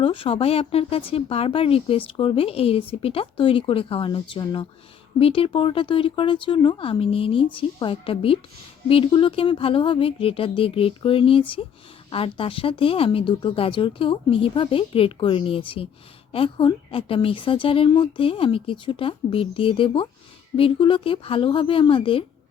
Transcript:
সবাই আপনার কাছে বারবার রিকোয়েস্ট করবে এই রেসিপিটা তৈরি করে খাওয়ানোর জন্য। বিটের পরোটা তৈরি করার জন্য আমি নিয়ে নিয়েছি কয়েকটা বিট। বিটগুলোকে আমি ভালোভাবে গ্রেটার দিয়ে গ্রেট করে নিয়েছি, আর তার সাথে আমি দুটো গাজরকেও মিহিভাবে গ্রেট করে নিয়েছি। এখন একটা মিক্সার জারের মধ্যে আমি কিছুটা বিট দিয়ে দেব। বিটগুলোকে ভালোভাবে আমাদের